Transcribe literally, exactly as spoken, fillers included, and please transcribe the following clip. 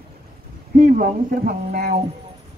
Hy vọng sẽ phần nào.